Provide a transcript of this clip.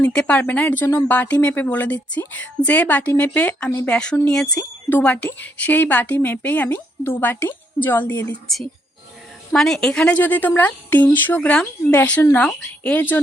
নিতে পারবে না, এর জন্য বাটি মেপে বলে দিচ্ছি। যে বাটি মেপে আমি বেসন নিয়েছি 2 বাটি, সেই বাটি মেপেই আমি 2 বাটি জল দিয়ে দিচ্ছি। মানে এখানে যদি তোমরা 300 গ্রাম বেসন নাও, এর জন্য।